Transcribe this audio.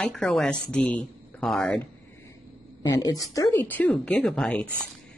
Micro SD card, and it's 32 gigabytes.